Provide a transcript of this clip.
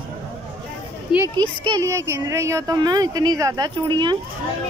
ये किसके लिए गिन रही हो तुम इतनी ज़्यादा चूड़ियाँ?